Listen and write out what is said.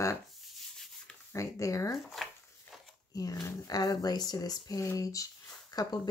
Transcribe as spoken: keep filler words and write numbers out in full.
Right there. And added lace to this page. A couple